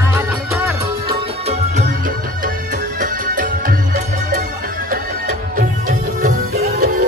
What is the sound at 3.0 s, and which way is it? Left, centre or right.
Music, right.